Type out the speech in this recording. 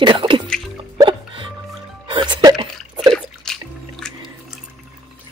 違うけど。それ。